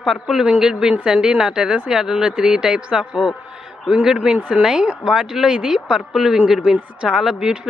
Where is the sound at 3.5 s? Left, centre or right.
Centre.